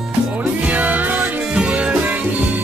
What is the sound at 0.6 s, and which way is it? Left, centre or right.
Music, right.